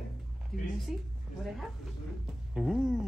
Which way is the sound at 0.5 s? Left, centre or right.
Centre.